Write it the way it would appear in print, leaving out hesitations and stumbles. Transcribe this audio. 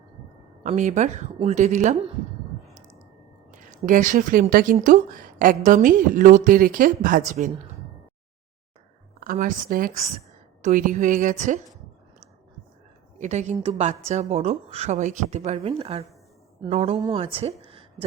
আমি এবার উল্টে দিলাম। গ্যাসের ফ্লেমটা কিন্তু একদমই লোতে রেখে ভাজবেন। আমার স্ন্যাক্স তৈরি হয়ে গেছে। এটা কিন্তু বাচ্চা বড় সবাই খেতে পারবেন, আর নরমও আছে।